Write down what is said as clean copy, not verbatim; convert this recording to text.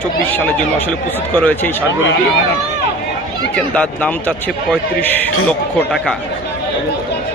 24 সালের জন্য আসলে প্রস্তুত করা হয়েছে এই ষাঁড় গরুটি। দেখছেন, তার দাম চাচ্ছে 35 লক্ষ টাকা।